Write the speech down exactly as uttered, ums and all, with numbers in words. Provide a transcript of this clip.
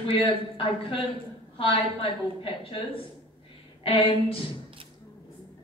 Where I couldn't hide my bald patches, and.